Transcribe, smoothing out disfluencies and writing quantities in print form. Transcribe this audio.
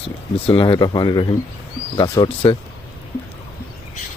বিসমিল্লাহির রহমানির রহিম। গাছ উঠছে।